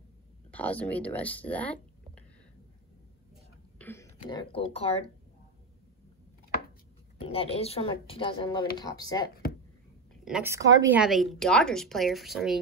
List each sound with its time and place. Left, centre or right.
0.5 s speech: centre
3.7 s speech: centre
7.2 s speech: left
10.2 s speech: centre